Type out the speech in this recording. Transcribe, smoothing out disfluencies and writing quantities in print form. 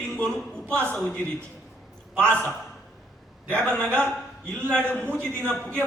ತಿಂಗಳು ಉಪಾಸ ಒಂಜಿ ರೀತಿ ಪಾಸ. ದೇವನಾಗ ಇಲ್ಲಡೆ ಮೂಜಿ ದಿನ ಪುಗೆ.